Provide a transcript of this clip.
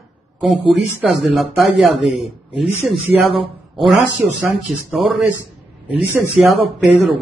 Con juristas de la talla de el licenciado Horacio Sánchez Torres, el licenciado Pedro.